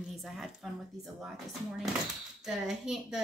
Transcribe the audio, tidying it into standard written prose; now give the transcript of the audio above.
These, I had fun with these a lot this morning. The